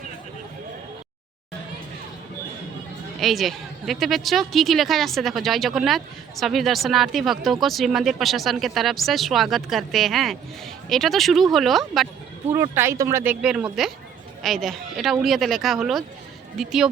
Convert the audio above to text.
এই যে দেখতে পাচ্ছ কি কি লেখা যাচ্ছে দেখো, জয় জগন্নাথ, सभी दर्शनार्थी भक्तों को श्री मंदिर प्रशासन के तरफ से स्वागत करते हैं। এটা তো শুরু হলো, বাট পুরোটাই তোমরা দেখবে এর মধ্যে। এই দেখ, এটা উড়িয়াতে লেখা হলো দ্বিতীয়।